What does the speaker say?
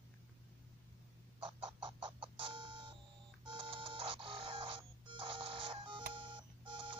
(no speech)